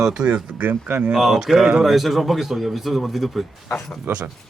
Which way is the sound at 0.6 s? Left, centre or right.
Right.